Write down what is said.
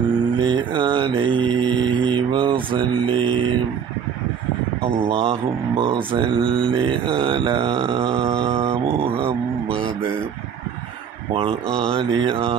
عليه وسلم. اللهم صل على محمد والآل.